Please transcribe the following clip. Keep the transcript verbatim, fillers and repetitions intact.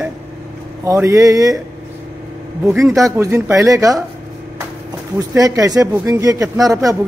और ये ये बुकिंग था कुछ दिन पहले का। अब पूछते हैं कैसे बुकिंग किए, कितना रुपया बुकिंग।